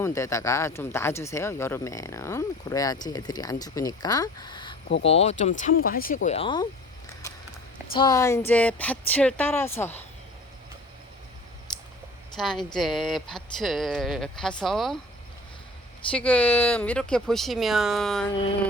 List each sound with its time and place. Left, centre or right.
0.0 s speech: centre; by 6.1 s left
6.2 s speech: left
7.9 s speech: centre
12.4 s speech: centre
16.1 s speech: centre